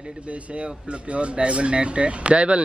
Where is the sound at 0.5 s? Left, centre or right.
Right.